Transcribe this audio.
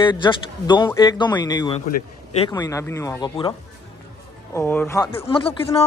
Just 1-2 महीने ही हुए हैं खुले, एक महीना भी नहीं हुआ होगा पूरा। और हाँ मतलब कितना।